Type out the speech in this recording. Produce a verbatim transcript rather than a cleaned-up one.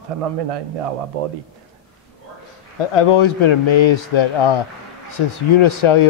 Phenomena in our body. I've always been amazed that uh, since unicellular